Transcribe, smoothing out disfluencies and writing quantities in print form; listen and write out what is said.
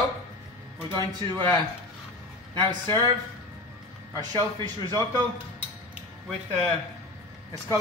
We're going to now serve our shellfish risotto with a.